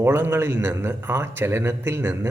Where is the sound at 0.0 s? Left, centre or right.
Right.